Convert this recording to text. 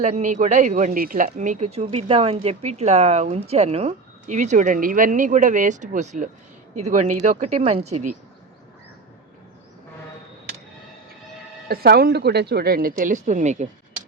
అన్నీ కూడా ఇదిగోండి ఇట్లా మీకు చూపిద్దామని చెప్పి ఇట్లా ఉంచాను. ఇవి చూడండి, ఇవన్నీ కూడా వేస్ట్ పూసలు. ఇదిగోండి, ఇదొకటి మంచిది. సౌండ్ కూడా చూడండి, తెలుస్తుంది మీకు.